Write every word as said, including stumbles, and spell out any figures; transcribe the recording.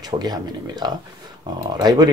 초기 화면입니다. 어, 라이브러리.